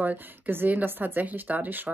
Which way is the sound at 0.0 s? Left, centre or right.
Right.